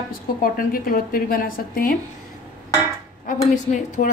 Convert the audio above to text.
आप इसको कॉटन के क्लॉथ पे भी बना सकते हैं। अब हम इसमें थोड़ा